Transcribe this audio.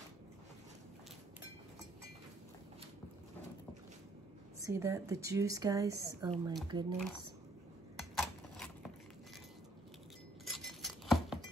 See that? The juice, guys? Oh my goodness.